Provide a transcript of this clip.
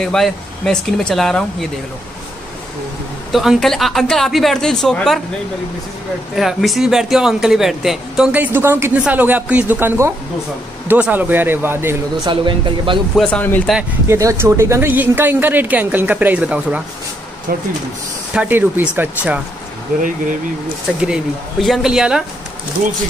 एक बार मैं स्क्रीन में चला रहा हूँ, ये देख लो। तो अंकल आप ही बैठते हैं शॉप पर? नहीं, मेरी मिसेज भी बैठते हैं। मिसेज भी बैठती है और अंकल ही बैठते हैं। तो अंकल इस दुकान को कितने साल हो गए आपकी इस दुकान को? 2 साल। 2 साल हो गए। अरे वाह, देख लो 2 साल हो गए अंकल के बाद वो पूरा सामान मिलता है। ये देखो छोटे भी अंकल, ये इनका रेट क्या है अंकल, इनका प्राइस बताओ थोड़ा। 30 रुपीज़। 30 रुपीज़ का। अच्छा, ग्रेवी। अच्छा ग्रेवी। और ये अंकल ये वाला?